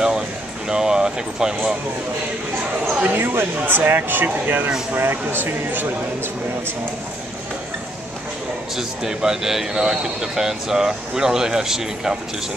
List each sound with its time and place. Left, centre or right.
0.7 s speech: centre
2.9 s speech: right
8.7 s speech: centre